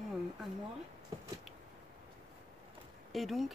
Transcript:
Un mois. Et donc